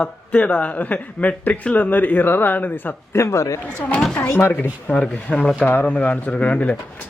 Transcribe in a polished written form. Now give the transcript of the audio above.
സത്യടാ, മെട്രിക്സിൽ വന്നൊരു ഇററാണ് നീ, സത്യം പറയാ. മാർക്കടി മാർക്ക്, നമ്മളെ കാറൊന്ന് കാണിച്ചു കൊടുക്കാം. കണ്ടില്ലേ?